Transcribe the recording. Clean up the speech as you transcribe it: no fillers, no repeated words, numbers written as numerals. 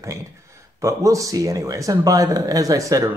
paint. But we'll see anyways. And as I said